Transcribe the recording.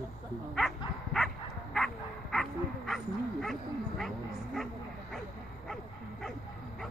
Smidigt.